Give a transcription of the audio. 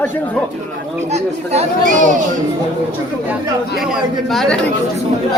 말하는 게.